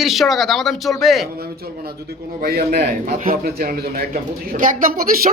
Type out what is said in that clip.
3000 টাকা দামাদামি চলবে? দামাদামি চলবে না, যদি কোনো ভাইয়া নেয় মাত্র আপনার চ্যানেলের জন্য একদম 2500 টাকা। একদম 2500।